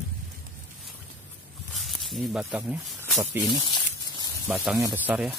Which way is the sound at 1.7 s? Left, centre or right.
Centre.